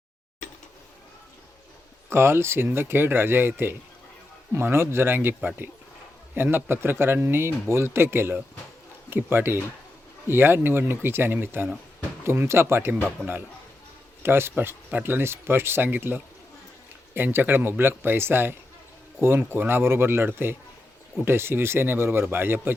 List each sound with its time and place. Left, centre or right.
2.0 s speech: right
6.3 s speech: right
13.2 s a man's voice: centre
14.2 s speech: right